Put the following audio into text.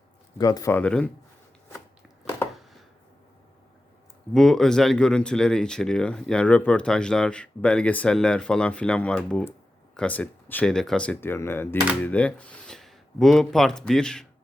Godfather'ın. Bu özel görüntüleri içeriyor. Yani röportajlar, belgeseller falan filan var bu kaset şeyde, kaset diyorum yani DVD'de. Bu part 1.